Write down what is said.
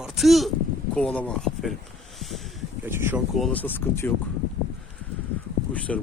Martı kovalama. Aferin. Gerçi şu an kovalasa sıkıntı yok. Kuşlarımız.